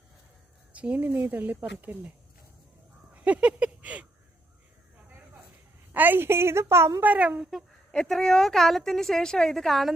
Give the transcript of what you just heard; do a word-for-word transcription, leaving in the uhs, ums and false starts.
ചീനി നീ തള്ളിപ്പറിക്കല്ലേ? ഇത് പമ്പരം. എത്രയോ കാലത്തിന് ശേഷം ഇത് കാണുന്നത്.